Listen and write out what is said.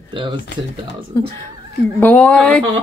That was 10,000. Boy.